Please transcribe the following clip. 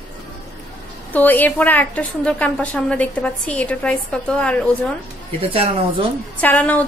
তো এরপরে একটা সুন্দর কানপাশা আমরা দেখতে পাচ্ছি, এটার প্রাইস কত আর ওজন? এটা 4 আনা ওজন। 4 আনা।